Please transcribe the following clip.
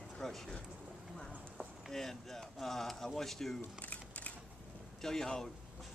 Crush here. Wow. And I want to tell you how